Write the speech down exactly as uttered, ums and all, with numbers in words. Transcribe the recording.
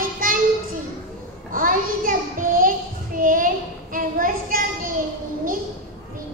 Country. Only the best friend and worst of the enemies.